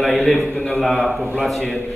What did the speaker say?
La elevi până la populație.